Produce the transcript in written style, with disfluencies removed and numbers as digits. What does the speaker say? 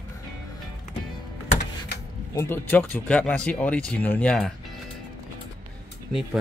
Untuk jok juga masih originalnya. Ini.